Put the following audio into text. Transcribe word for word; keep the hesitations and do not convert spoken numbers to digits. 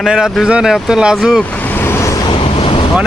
এরা দুজন এত লাজুক।